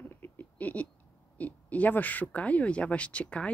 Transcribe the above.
І я вас шукаю, я вас чекаю.